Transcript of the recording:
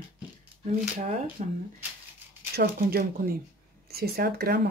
Ҳамин тавр чоркунҷа мекунем. 300 грамм.